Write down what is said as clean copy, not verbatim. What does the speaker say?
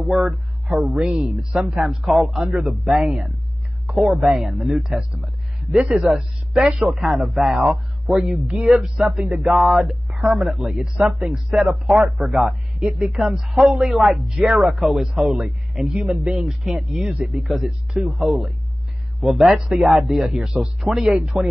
Word herem. It's sometimes called under the ban, korban in the New Testament. This is a special kind of vow where you give something to God permanently. It's something set apart for God. It becomes holy like Jericho is holy, and human beings can't use it because it's too holy. Well, that's the idea here. So 28 and 29.